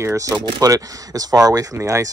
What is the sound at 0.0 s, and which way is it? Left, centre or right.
Speech, right.